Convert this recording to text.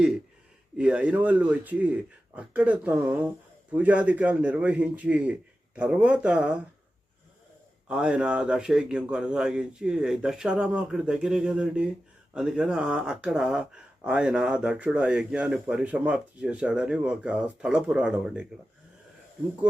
ఈ అయినవల్లి వచ్చి అక్కడ తను పూజాధికారులు నిర్వహించి తర్వాత ఆయన దక్షయజ్ఞం కొనసాగించి, దక్షారామం అక్కడ దగ్గరే కదండి, అందుకని అక్కడ ఆయన దక్షుడు ఆ యజ్ఞాన్ని పరిసమాప్తి చేశాడని ఒక స్థల పురాణం అండి ఇక్కడ. ఇంకో.